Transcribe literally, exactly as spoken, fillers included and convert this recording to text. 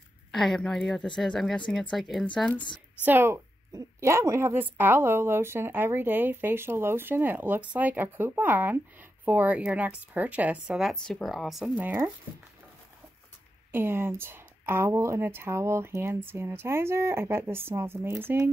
I have no idea what this is. I'm guessing it's like incense. So yeah, we have this aloe lotion, everyday facial lotion. It looks like a coupon for your next purchase. So that's super awesome there. And owl in a towel hand sanitizer. I bet this smells amazing.